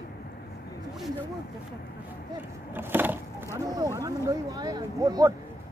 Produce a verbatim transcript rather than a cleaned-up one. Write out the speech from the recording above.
Aduh, mana deui wae. Bud, bud.